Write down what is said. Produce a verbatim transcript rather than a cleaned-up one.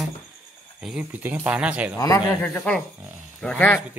Iki bitingnya panas ya. Panas ya cekel. Panas.